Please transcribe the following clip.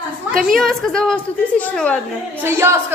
Камила сказала 100 тысяч, ну ладно. Це я.